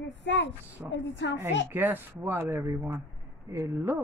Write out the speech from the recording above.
And guess what, everyone? It looks.